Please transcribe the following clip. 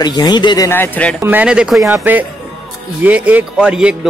यहीं दे देना है थ्रेड। मैंने देखो यहाँ पे ये एक और ये एक दो।